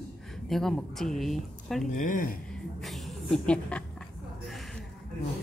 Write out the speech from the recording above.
내가 먹지. 빨리. 네.